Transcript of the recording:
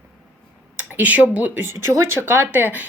І чого чекати?